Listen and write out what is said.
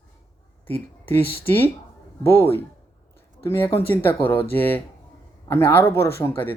30টি বই। তুমি এখন চিন্তা করো যে আমি আরও বড় সংখ্যা দিই।